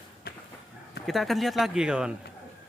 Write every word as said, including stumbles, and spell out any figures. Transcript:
Kita akan lihat lagi kawan.